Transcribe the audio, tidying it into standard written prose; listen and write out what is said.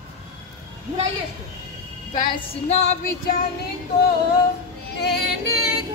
घुराइए इसको। वैष्णव जन तो तेने।